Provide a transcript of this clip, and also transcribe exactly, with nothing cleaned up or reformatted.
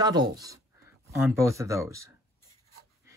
Shuttles on both of those.